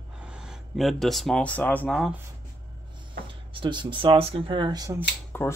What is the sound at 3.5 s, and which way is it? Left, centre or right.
Speech, centre.